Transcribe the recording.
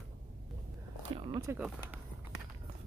Yeah, I'm gonna take a.